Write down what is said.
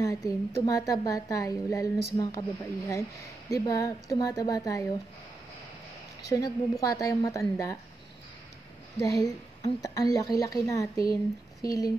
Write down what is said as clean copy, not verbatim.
Natin, tumataba tayo, lalo na sa mga kababaihan, 'di ba? Tumataba tayo. So, nagmumukha tayong matanda dahil ang laki-laki natin, feeling.